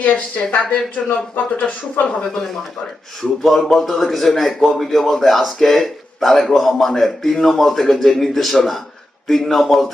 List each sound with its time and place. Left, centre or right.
0.0 s speech: left
1.0 s speech: centre
1.4 s speech: left
3.2 s speech: centre